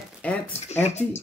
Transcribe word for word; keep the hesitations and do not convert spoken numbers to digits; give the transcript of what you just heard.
Ant, anti.